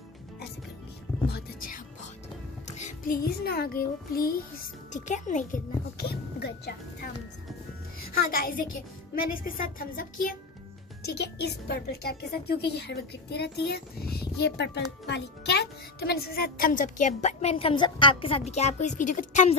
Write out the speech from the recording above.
ऐसे करूँगी। बहुत अच्छा, बहुत। प्लीज़ ना गिरो प्लीज़, ठीक है, नहीं गिरना। Okay good job, thumbs up. हाँ गाइस देखिए मैंने इसके साथ थम्स अप किया, ठीक है, इस पर्पल कैप के साथ, क्योंकि ये हर वक्त गिरती रहती है ये पर्पल वाली कैप, तो मैंने इसके साथ थम्स अप किया। बट मैंने थम्स अप आपके साथ भी किया। आपको इस वीडियो को थम्स।